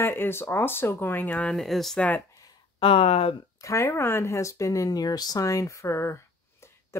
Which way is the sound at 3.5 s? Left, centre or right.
Left.